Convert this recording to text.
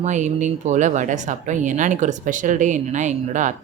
Evening போல் வடை சாப்பிட்டோம். ஏன்னா இன்றைக்கி ஒரு ஸ்பெஷல் டே என்னென்னா எங்களோட.